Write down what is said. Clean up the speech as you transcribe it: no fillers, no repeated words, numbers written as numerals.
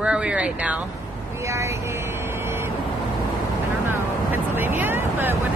Where are we right now? We are in, I don't know, Pennsylvania, but what